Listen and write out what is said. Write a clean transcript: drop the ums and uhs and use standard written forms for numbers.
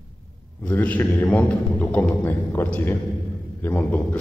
Завершили ремонт в двухкомнатной квартире. Ремонт был.